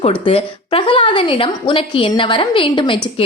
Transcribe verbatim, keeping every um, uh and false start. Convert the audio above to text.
கொடுத்து பிரகலாதனிடம் உனக்கு என்ன வரம் வேண்டும் என்று.